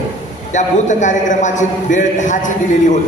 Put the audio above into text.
त्या बूथ कार्यक्रमाची वेळ 10ची दिलेली होती.